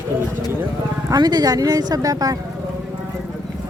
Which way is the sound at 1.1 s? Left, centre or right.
Right.